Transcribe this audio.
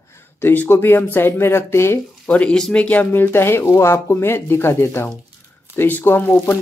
तो इसको भी हम साइड में रखते हैं और इसमें क्या मिलता है वो आपको मैं दिखा देता हूँ। तो इसको हम ओपन